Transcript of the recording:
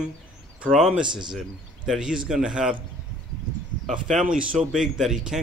Promises him that he's going to have a family so big that he can't